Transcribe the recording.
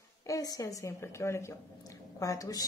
Esse exemplo aqui, olha aqui, ó. 4x.